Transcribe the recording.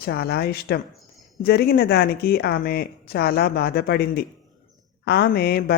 చాలా ఇష్టం. జరిగిన దానికి ఆమె చాలా బాధపడింది. ఆమె.